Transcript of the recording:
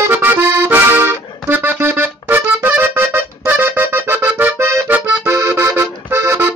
(no speech)